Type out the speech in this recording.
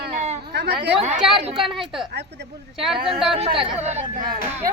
दोन चार दुकान आहेत, चार जण दारू विकायला.